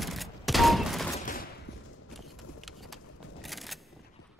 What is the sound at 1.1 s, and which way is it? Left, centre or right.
Fusillade, left.